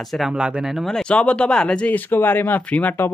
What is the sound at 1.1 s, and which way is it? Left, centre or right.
Speech, centre.